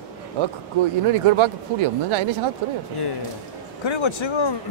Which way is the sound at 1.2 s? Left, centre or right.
Right.